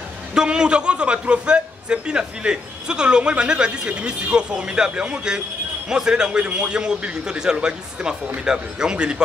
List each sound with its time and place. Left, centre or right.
0.3 s a man's voice: centre